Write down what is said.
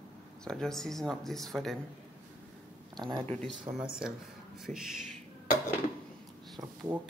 So I just season up this for them, and I do this for myself. Fish. So pork.